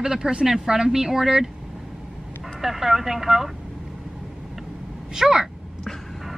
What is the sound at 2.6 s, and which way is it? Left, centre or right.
Speech, centre.